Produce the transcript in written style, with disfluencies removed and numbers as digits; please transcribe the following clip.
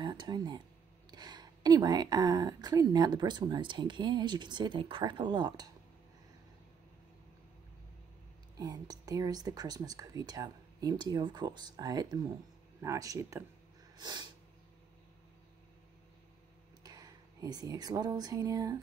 Out doing that. Anyway, cleaning out the bristlenose tank here. As you can see, they crap a lot. And there is the Christmas cookie tub. Empty, of course. I ate them all. Now I shed them. Here's the axolotls hanging out.